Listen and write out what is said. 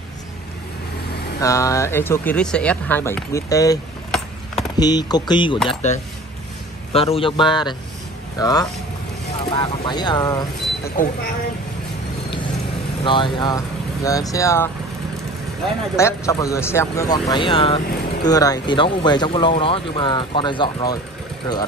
Echokirit CS 27QT, Hikoki của Nhật này, Maruyama này. Đó, ba con máy tay cụt. Rồi giờ em sẽ test cho mọi người xem cái con máy cưa này. Thì nó cũng về trong cái lô đó, nhưng mà con này dọn rồi, rửa.